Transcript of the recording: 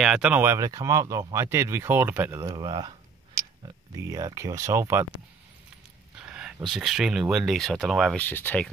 Yeah, I don't know whether to come out though. I did record a bit of the QSO, but it was extremely windy, so I don't know whether it's just taken.